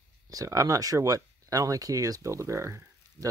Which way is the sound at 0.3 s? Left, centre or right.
Right.